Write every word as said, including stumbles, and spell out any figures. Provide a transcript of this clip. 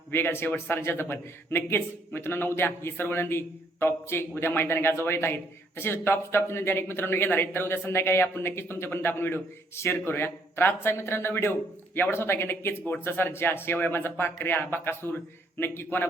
वेगाचा शेवट सर्जाचा पण. नक्कीच मित्रांनो, उद्या ही सर्व नंदी टॉपचे उद्या मैदान गाजवायत आहेत. तसेच टॉप टॉपचे नंदी अनेक मित्रांनो येणार आहेत. तर उद्या संध्याकाळी आपण नक्कीच तुमच्यापर्यंत आपण व्हिडिओ शेअर करूया. तर आजचा मित्रांनो व्हिडिओ एवढाच होता की नक्कीच घोटचा सर्जा, शेवयाचा पाखऱ्या, बकासूर नक्की कोणा.